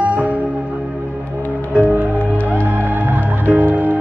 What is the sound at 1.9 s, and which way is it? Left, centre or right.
Music, right.